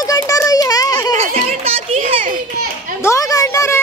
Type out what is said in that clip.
घंटा रही है, बाकी है 2 घंटा।